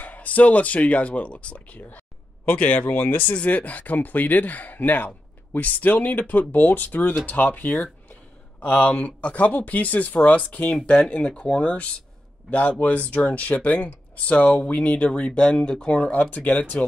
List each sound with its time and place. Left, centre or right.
0.0 s speech: left
1.8 s speech: left; by 16.1 s centre
16.1 s speech: left